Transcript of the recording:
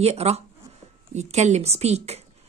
يقرأ، يتكلم speak.